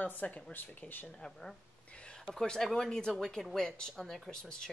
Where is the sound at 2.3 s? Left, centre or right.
Centre.